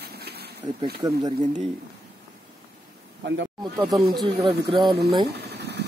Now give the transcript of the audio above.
అది పెట్టుకోవడం జరిగింది. ముత్తాతల నుంచి ఇక్కడ విగ్రహాలు ఉన్నాయి.